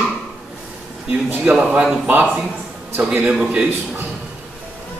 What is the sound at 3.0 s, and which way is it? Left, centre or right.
Speech, centre.